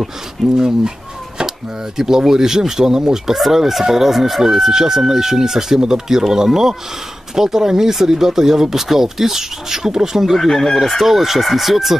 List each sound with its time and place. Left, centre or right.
0.6 s speech: right
2.0 s speech: centre
10.5 s chicken: centre
10.8 s speech: centre